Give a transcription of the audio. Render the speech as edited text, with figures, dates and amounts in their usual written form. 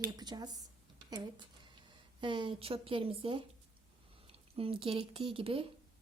Yapacağız. Evet. Çöplerimizi gerektiği gibi.